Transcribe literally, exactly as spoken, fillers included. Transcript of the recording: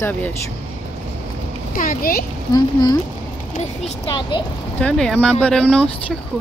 Ta věž. Tady? Mhm. Myslíš tady? Tady a má barevnou střechu.